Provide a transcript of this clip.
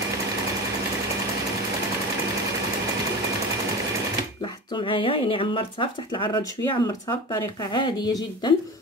لاحظتوا معايا يعني عمرتها، فتحت العراض شوية، عمرتها بطريقة عادية جدا.